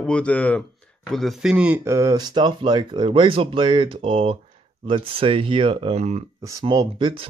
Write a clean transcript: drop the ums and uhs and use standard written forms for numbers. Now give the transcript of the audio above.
With a thinny stuff like a razor blade, or let's say here a small bit.